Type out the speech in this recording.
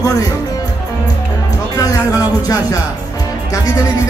Comprarle algo a la muchacha, que aquí tenéis.